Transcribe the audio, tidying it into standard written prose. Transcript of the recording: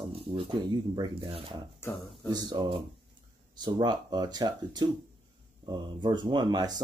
Real quick, you can break it down. This is Sirach chapter 2, verse 1. My son.